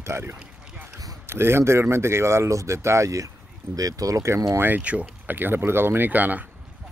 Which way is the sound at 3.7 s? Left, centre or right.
Right.